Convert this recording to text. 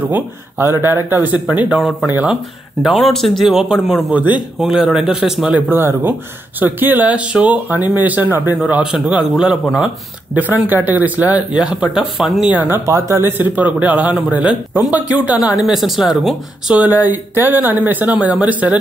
இருக்கும். அதில் டைரெக்டாக விசிட் பண்ணி டவுன்லோட் பண்ணிக்கலாம். டவுன்லோட் செஞ்சு ஓப்பன் பண்ணும்போது உங்களுக்கு அதோட இன்டர்ஃபேஸ் மேலே இப்படி தான் இருக்கும். ஸோ கீழே ஷோ அனிமேஷன் அப்படின்னு ஒரு ஆப்ஷன் இருக்கும். அது உள்ளே போனால் டிஃப்ரெண்ட் கேட்டகரிஸில் ஏகப்பட்ட ஃபன்னியான பார்த்தாலே சிரிப்பு வரக்கூடிய அழகான முறையில் ரொம்ப க்யூட்டான அனிமேஷன்ஸ்லாம் இருக்கும். ஸோ இதில் தேவையான அனிமேஷன் நம்ம இந்த மாதிரி செலக்ட்